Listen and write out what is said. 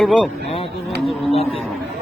বলবো। হ্যাঁ, কুরবানি।